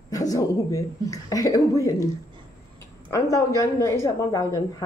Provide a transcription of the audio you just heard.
Lasang ube. Ay, ube yan. Anong tawag dyan? May isa pang tawag dyan.